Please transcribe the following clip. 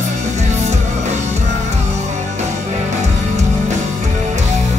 Hits the ground.